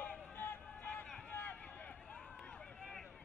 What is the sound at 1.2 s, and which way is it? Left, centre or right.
Run, left.